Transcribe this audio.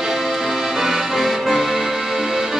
(no speech)